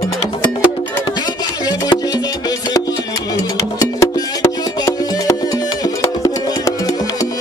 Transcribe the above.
(no speech)